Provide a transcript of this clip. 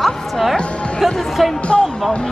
Achter dat het geen palmboom.